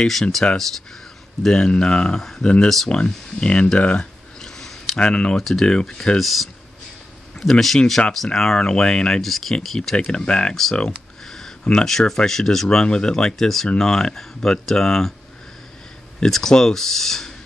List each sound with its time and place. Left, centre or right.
0.0 s speech: centre
1.4 s speech: centre
2.1 s speech: centre
4.4 s a sound: centre
4.9 s speech: centre
5.4 s speech: centre
6.1 s speech: centre
9.2 s speech: centre
9.9 s speech: centre
10.5 s speech: centre
11.2 s a sound: centre
11.7 s speech: centre
12.6 s speech: centre
16.3 s speech: centre